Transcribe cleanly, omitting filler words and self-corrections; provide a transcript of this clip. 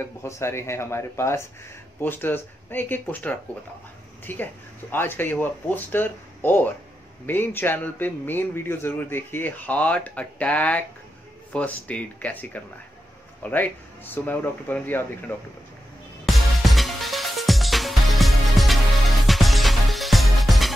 बहुत सारे हैं हमारे पास पोस्टर्स, मैं एक एक पोस्टर आपको बताऊंगा, ठीक है। तो आज का ये हुआ पोस्टर, और मेन चैनल पे मेन वीडियो जरूर देखिए, heart attack first aid कैसे करना है। ऑलराइट, सो मैं हूं डॉक्टर परमजीत, आप देख रहे हैं डॉक्टर परमजीत।